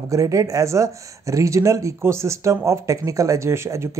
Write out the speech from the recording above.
Upgraded as a regional ecosystem of technical education.